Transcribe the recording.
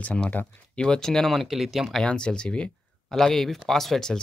అనమాట. ఇవి వచ్చిందేనో మనకి lithium ion cells ఇవి. అలాగే ఇవి ఫాస్ఫేట్ సెల్స్.